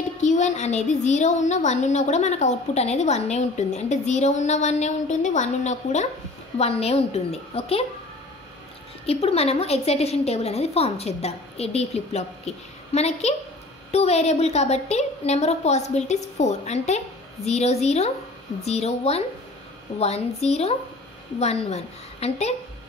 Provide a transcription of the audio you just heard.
QN అనేది 0 ఉన్న 1 ఉన్నా కూడా మనకు అవుట్పుట్ అనేది 1 ఉంటుంది. అంటే 0 ఉన్న 1 ఉంటుంది, 1 ఉన్నా కూడా 1 ఉంటుంది. ఓకే, ఇప్పుడు మనము ఎగ్జైటేషన్ టేబుల్ అనేది ఫామ్ చేద్దాం ఈ డి ఫ్లిప్ ఫ్లాప్కి. మనకి 2 వేరియబుల్ కాబట్టి number of possibilities 4, అంటే 0 0 0 1 1 0 1 1. అంటే